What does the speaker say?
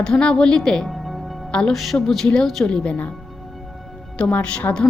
সাধনা বলিতে আলস্য বুঝিলেও চলিবে না। তোমার সাধনা।